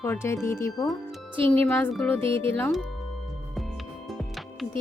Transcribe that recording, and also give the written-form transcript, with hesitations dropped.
পর্যায়ে দিয়ে দিব। চিংড়ি মাছগুলো দিয়ে দিলাম।